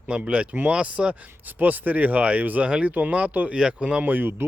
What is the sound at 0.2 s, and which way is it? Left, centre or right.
Speech, right.